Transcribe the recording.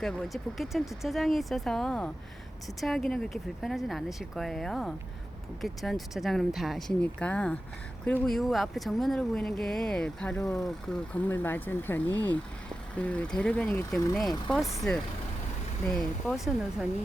그 뭐지, 복개천 주차장이 있어서 주차하기는 그렇게 불편하진 않으실 거예요. 복개천 주차장 그러면 다 아시니까. 그리고 요 앞에 정면으로 보이는 게 바로 그 건물 맞은편이 그 대로변이기 때문에 버스 노선이.